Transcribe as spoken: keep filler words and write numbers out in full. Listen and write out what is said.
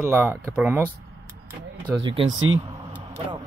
La que programamos. So as you can see.